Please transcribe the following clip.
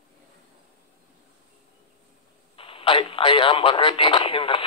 I am already in the